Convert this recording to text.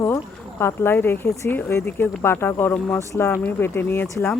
পাতলাই রেখেছি। এদিকে বাটা গরম মশলা আমি বেটে নিয়েছিলাম।